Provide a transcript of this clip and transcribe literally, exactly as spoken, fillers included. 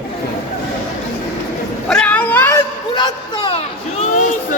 अरे आवाज बुलंद.